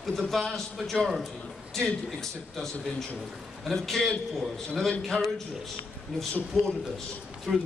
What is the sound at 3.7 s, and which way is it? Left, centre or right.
A man's voice, centre.